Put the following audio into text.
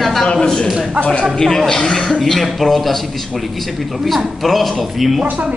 Να τα ακούσουμε. Ωραία. Είναι πρόταση της Σχολικής Επιτροπής προς το Δήμο.